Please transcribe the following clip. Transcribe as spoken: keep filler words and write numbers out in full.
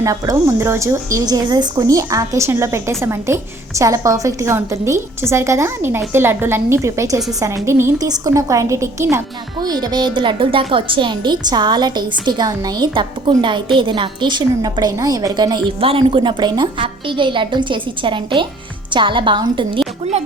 ఉన్నప్పుడు ముందు రోజు ఇవి చేసేసుకుని ఆకేషన్లో పెట్టేసామంటే చాలా పర్ఫెక్ట్గా ఉంటుంది. చూసారు కదా, నేనైతే లడ్డూలు అన్నీ ప్రిపేర్ చేసేసానండి. నేను తీసుకున్న క్వాంటిటీకి నాకు నాకు ఇరవై ఐదు లడ్డూలు దాకా వచ్చాయండి. చాలా టేస్టీగా ఉన్నాయి. తప్పకుండా అయితే ఏదైనా అకేషన్ ఉన్నప్పుడైనా, ఎవరికైనా ఇవ్వాలనుకున్నప్పుడైనా హ్యాపీగా ఈ లడ్డూలు చేసి ఇచ్చారంటే చాలా బాగుంటుంది.